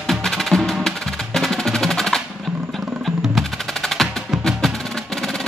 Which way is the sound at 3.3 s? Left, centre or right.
Centre.